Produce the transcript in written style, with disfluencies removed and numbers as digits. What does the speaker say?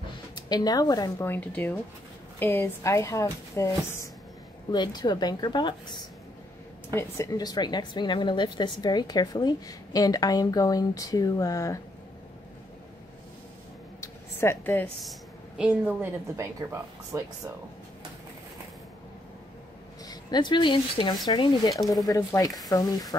And now what I'm going to do is I have this lid to a banker box, and it's sitting just right next to me, and I'm going to lift this very carefully, and I am going to set this in the lid of the banker box, like so. That's really interesting. I'm starting to get a little bit of like foamy